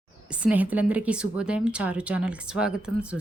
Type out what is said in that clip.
స్నేహితులందరికీ శుభోదయం. చారు ఛానల్కి స్వాగతం.